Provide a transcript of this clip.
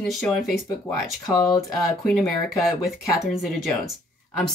The show on Facebook Watch called Queen America with Catherine Zeta-Jones. I'm